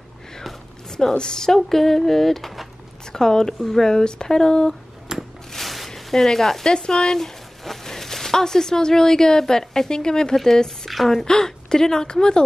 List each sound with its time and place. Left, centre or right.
0.8 s a sound: centre
1.1 s a woman's voice: left
5.1 s a sound: right
5.5 s a sound: centre
6.1 s speech: centre
6.6 s speech: left
7.2 s speech: centre; by 10.3 s left
10.3 s speech: centre
10.9 s a woman's voice: centre
11.2 s speech: left